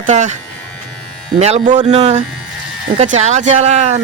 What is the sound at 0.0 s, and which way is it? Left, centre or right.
Speech, right.